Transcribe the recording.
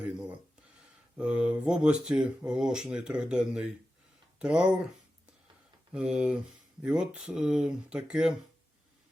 Загинула. В області оголошений трьохденний траур. І от таке.